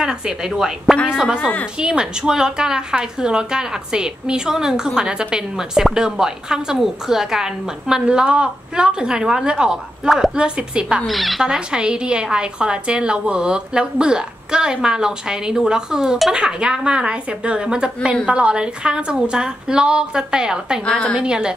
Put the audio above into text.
การอักเสบได้ด้วย มันมีส่วนผสมที่เหมือนช่วยลดการระคายเคืองลดการอักเสบ มีช่วงหนึ่งคือขวัญอาจจะเป็นเหมือน seb derm บ่อย ข้างจมูกคืออาการเหมือนมันลอกลอกถึงขนาดที่ว่าเลือดออกอะลอกแบบเลือดซิบๆอะตอนแรกใช้ DII คอลลาเจนแล้ว work แล้วเบื่อ ก็เลยมาลองใช้นี้ดูแล้วคือมันหายากมากนะไอ seb derm มันจะเป็นตลอดเลยข้างจมูกจะลอกจะแตกแล้วแต่งหน้าจะไม่เนียนเลย